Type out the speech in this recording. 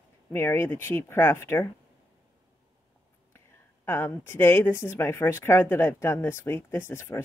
Mary the Cheap Crafter. Today, this is my first card that I've done this week. This is for